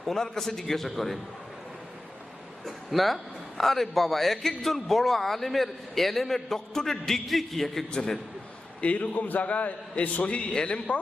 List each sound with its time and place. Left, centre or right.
0.0 s a man's voice: centre
2.6 s a sound: centre
3.6 s a man's voice: centre
7.9 s a man's voice: centre
8.8 s a man's voice: left
10.5 s speech: left